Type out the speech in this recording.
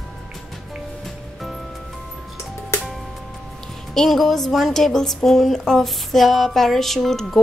In goes 1 tablespoon of the Parachute